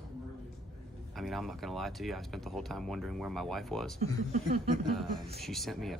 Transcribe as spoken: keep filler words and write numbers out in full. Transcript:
I mean, I'm not gonna lie to you. I spent the whole time wondering where my wife was. Um, she sent me a